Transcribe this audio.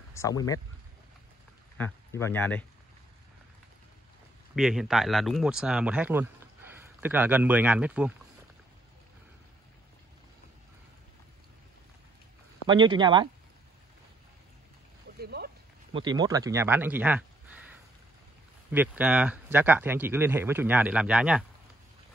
60 m. Đi vào nhà đây. Bìa hiện tại là đúng một hectare luôn, tức là gần 10.000 mét vuông. Bao nhiêu chủ nhà bán? 1 tỷ 1. 1 tỷ 1 là chủ nhà bán anh chị ha. Việc giá cả thì anh chị cứ liên hệ với chủ nhà để làm giá nha.